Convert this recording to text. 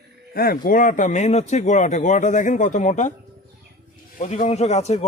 হ্যাঁ, গোড়াটা মেন হচ্ছে গোড়াটা। গোড়াটা দেখেন কত মোটা, অধিকাংশ গাছের।